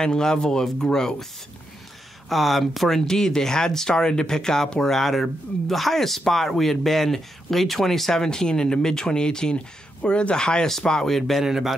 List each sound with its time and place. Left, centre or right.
0.0 s speech: left
2.2 s speech: centre
3.1 s speech: centre
4.9 s speech: centre
8.2 s speech: left
11.1 s speech: centre
11.4 s a man's voice: centre